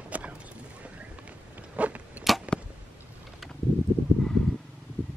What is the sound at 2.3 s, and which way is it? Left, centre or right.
Arrow, centre.